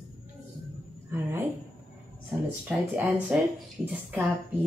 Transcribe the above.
Alright, so let's try to answer. You just copy